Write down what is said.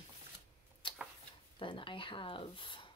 Then I have